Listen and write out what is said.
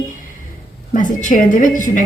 Message ছেড়ে দেবে কিছু না।